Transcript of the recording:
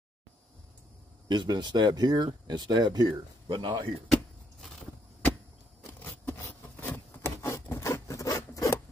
It's been stabbed here and stabbed here, but not here.